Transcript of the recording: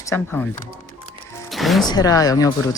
13파운드. 몬스테라 영역으로.